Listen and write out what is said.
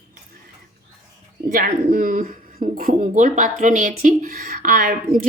গোল পাত্র নিয়েছি। আর।